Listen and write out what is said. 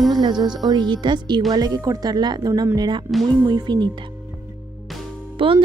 Las dos orillitas, igual hay que cortarla de una manera muy muy finita.